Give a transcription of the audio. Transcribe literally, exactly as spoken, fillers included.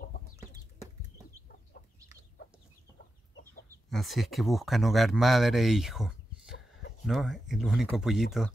Así es que buscan hogar madre e hijo, ¿no? El único pollito.